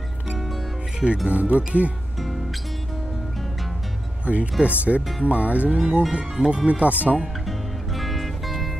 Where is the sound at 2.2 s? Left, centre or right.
Centre.